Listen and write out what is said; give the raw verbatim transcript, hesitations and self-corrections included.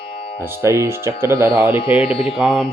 हस्तैश्चक्रधरालिखेटपिटिकां।